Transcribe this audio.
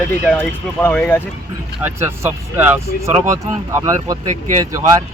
Explore করা হয়ে গেছে। আচ্ছা, সর্বপ্রথম আপনাদের প্রত্যেককে জোহার।